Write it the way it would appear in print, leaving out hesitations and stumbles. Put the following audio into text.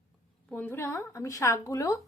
বন্ধুরা, আমি শাকগুলো